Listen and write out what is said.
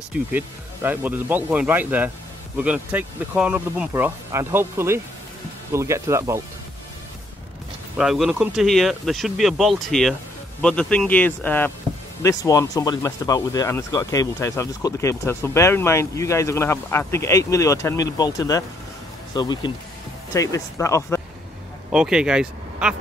Stupid, right? Well, there's a bolt going right there. We're going to take the corner of the bumper off and hopefully we'll get to that bolt. Right, we're going to come to here. There should be a bolt here, but the thing is, this one, somebody's messed about with it and it's got a cable tie, so I've just cut the cable tie. So bear in mind, you guys are going to have, I think, 8mm or 10mm bolt in there, so we can take that off there. Okay guys, after